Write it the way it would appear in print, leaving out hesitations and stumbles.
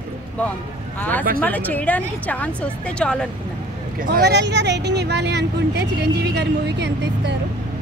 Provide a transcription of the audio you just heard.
బాగుంది. ఆ సినిమాలో చేయడానికి ఛాన్స్ వస్తే చాలు అనుకున్నాను. ఓవరాల్ గా రేటింగ్ ఇవ్వాలి అనుకుంటే చిరంజీవి గారి మూవీకి ఎంత ఇస్తారు?